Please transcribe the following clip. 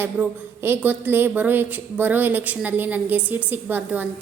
ಸಾಹೇಬ್ರು, ಏ ಗೊತ್ತಲೇ, ಬರೋ ಎಲೆಕ್ಷನಲ್ಲಿ ನನಗೆ ಸೀಟ್ ಸಿಗಬಾರ್ದು ಅಂತ.